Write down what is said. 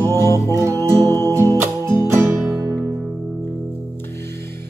Ojos.